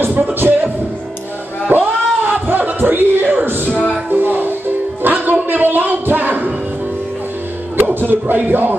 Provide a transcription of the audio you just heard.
Brother Jeff. Oh, I've heard it for years. I'm going to live a long time. Go to the graveyard.